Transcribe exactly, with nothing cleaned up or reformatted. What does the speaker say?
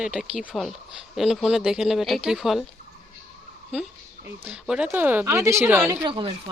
এটা কি ফল, এই জন্য ফোনে দেখে নেবে এটা কি ফল। হুম, ওটা তো বিদেশি রয়্যাল। অনেক রকমের ফল।